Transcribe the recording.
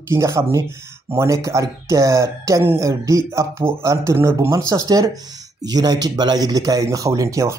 Ki nga xam ni moo nekk Erik ten di ab entraîneur bu Manchester United. Balaa yëglekaay yi ñu xaw leen cee wax.